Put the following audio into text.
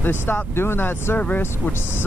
They stopped doing that service, which